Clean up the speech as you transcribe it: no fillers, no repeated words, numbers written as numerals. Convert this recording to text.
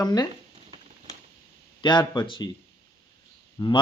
તમને. ત્યાર પછી.